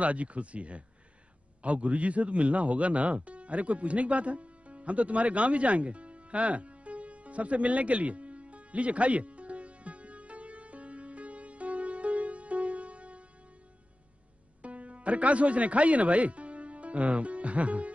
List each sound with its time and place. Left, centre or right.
0.0 s speech: right
1.6 s music: right
14.6 s speech: right